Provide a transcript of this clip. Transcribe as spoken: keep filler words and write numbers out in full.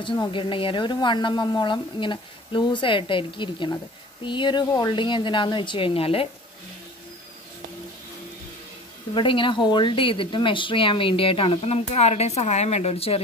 നോക്കിയിട്ടുണ്ടെങ്കിൽ ഒരു one M എമ്മോളം ഇങ്ങനെ ലൂസായിട്ടായിരിക്കും ഇരിക്കണത്. ഈ ഒരു ഹോൾഡിങ് എന്തിനാന്ന് വെച്ച് കഴിഞ്ഞാൽ ഇവിടെ ഇങ്ങനെ ഹോൾഡ് ചെയ്തിട്ട് മെഷർ ചെയ്യാൻ വേണ്ടിയിട്ടാണ്. ഇപ്പം നമുക്ക് ആരുടെയും സഹായം വേണ്ട, ഒരു ചെറിയ.